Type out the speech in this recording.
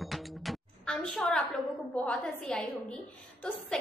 I am sure आप लोगों को बहुत हंसी आई होगी। तो।